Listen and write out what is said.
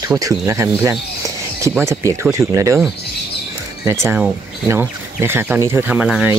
ทั่วถึงแล้วค่ะเพื่อน คิดว่าจะเปียกทั่วถึงแล้วเด้อ นะเจ้าเนาะนะคะ ตอนนี้เธอทำอะไร